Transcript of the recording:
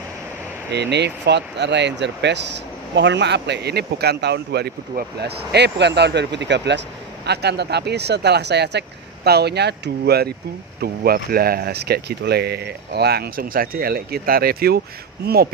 Ini Ford Ranger Base. Mohon maaf Le, ini bukan tahun 2012, bukan tahun 2013. Akan tetapi setelah saya cek tahunnya 2012 kayak gitu Le. Langsung saja ya Le, kita review mobil.